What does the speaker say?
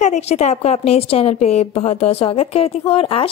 दीक्षित आपका अपने इस चैनल पे बहुत बहुत स्वागत करती हूँ। और आज